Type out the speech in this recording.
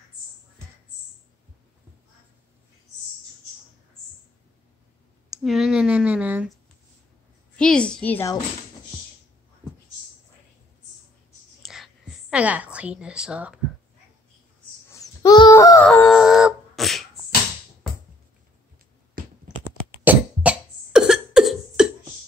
He's out. I gotta clean this up.